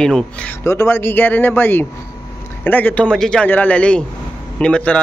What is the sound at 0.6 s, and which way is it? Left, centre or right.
Speech, left.